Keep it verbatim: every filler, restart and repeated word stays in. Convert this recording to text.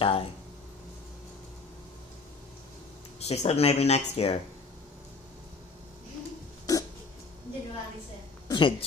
Shy. She said maybe next year. January, sir.